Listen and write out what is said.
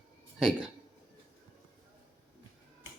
है का?